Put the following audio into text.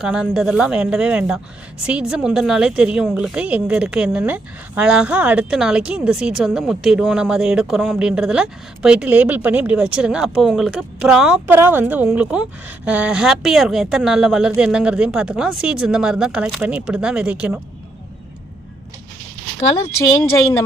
ஆனால் அந்த இதெல்லாம் வேண்டவே வேண்டாம். சீட்ஸு முந்தின நாளே தெரியும் உங்களுக்கு எங்கே இருக்குது என்னென்னு. அழகாக அடுத்த நாளைக்கு இந்த சீட்ஸ் வந்து முத்திடும், நம்ம அதை எடுக்கிறோம் அப்படின்றதுல போயிட்டு லேபிள் பண்ணி இப்படி வச்சுருங்க. அப்போ உங்களுக்கு ப்ராப்பராக வந்து உங்களுக்கும் ஹாப்பியாக இருக்கும். எத்தனை நாளில் வளருது என்னங்கிறதையும் பார்த்துக்கலாம். சீட்ஸ் இந்த மாதிரி தான் கலெக்ட் பண்ணி இப்படி தான் விதைக்கணும். கலர் சேஞ்ச் ஆகி இந்த